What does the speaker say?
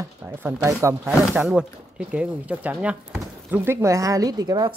Đấy, phần tay cầm khá chắc chắn luôn, thiết kế cực kỳ chắc chắn nhá. Dung tích 12 lít thì các bác.